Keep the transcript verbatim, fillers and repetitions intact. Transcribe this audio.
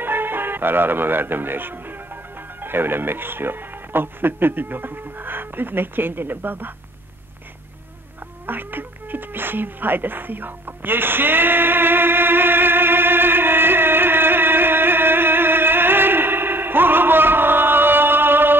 Kararımı verdim Necmi. Evlenmek istiyorum. Affet beni yavrum. Üzme kendini baba. Artık hiçbir şeyin faydası yok. Yeşil kurban.